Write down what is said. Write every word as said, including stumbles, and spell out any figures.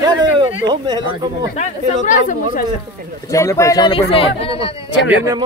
No, me el otro el otro muchacho. Echémosle pues, echémosle pues, mi amor. También, mi amor.